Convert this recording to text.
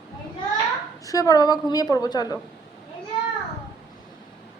শুয়ে পড়ো বাবা, ঘুমিয়ে পড়বো, চলো।